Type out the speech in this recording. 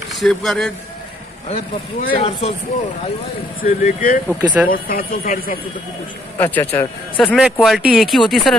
सेब का रेट 400 से लेके ओके सर और 700 750 तक की। अच्छा सर, इसमें क्वालिटी एक ही होती है सर?